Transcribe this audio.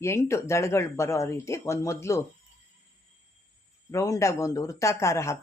8 ದಳಗಳು ಬರೋ ರೀತಿ ಒಂದು ಮೊದಲು ರೌಂಡಾಗಿ ಒಂದು ವೃತ್ತಾಕಾರ.